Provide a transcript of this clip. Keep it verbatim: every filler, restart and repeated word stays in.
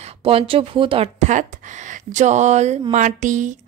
পঞ্চভূত অর্থাৎ জল, মাটি।